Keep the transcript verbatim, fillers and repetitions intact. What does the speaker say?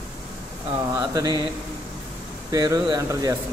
అతని పేరు ఎంటర్ చేస్తున్నాం.